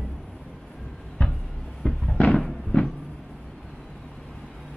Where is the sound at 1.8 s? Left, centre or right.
Centre.